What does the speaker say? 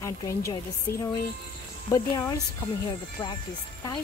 And to enjoy the scenery, but they are also coming here to practice Tai.